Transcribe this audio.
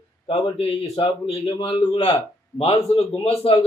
కాబట్టి ఈ షాపుల యజమానులు కూడా మానసులు గుమస్తాలు.